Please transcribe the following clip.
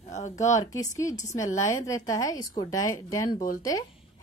गार किसकी? जिसमें लायन रहता है, इसको डेन बोलते।